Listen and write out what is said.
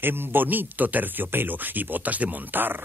en bonito terciopelo y botas de montar.